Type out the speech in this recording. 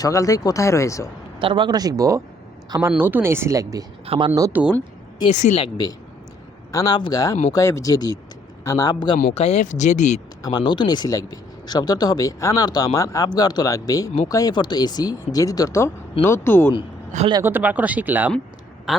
সকাল থেকে কোথায় রয়েছো? তার বাক্যটা শিখবো, আমার নতুন এসি লাগবে। আমার নতুন এসি লাগবে। আনা আবগা মোকায়েফ জেদিদ। আনা আবগা মোকায়েফ জেদিদ, আমার নতুন এসি লাগবে। শব্দ অর্থ হবে আনা অর্থ আমার, আবগা অর্থ লাগবে, মোকায়েফ অর্থ এসি, জেদিদ অর্থ নতুন। তাহলে একত্রে বাক্যটা শিখলাম।